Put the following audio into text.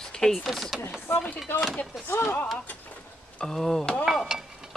Kate. Well, we could go and get the straw. Oh. Oh.